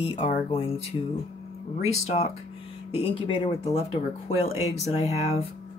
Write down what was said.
We are going to restock the incubator with the leftover quail eggs that I have.